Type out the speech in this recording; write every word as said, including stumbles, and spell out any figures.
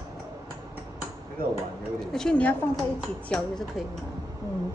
那个碗有点。而且你要放在一起搅也是可以的。嗯。